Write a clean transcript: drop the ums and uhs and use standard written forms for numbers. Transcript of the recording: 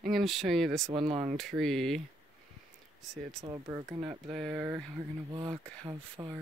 I'm going to show you this one long tree. See, it's all broken up there. We're going to walk how far.